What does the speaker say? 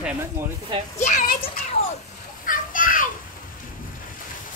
Thèm đấy, ngồi đấy cứ thèm. Dạ đây chúng ta rồi.